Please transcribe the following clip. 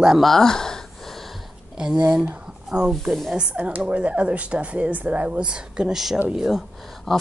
Lemma. And then, oh goodness, I don't know where the other stuff is that I was going to show you. I'll